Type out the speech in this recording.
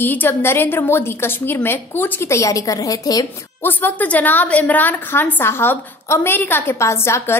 जब नरेंद्र मोदी कश्मीर में कूच की तैयारी कर रहे थे, उस वक्त जनाब इमरान खान साहब अमेरिका के पास जाकर।